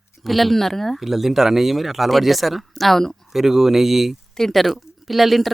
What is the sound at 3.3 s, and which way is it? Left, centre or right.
Speech, centre.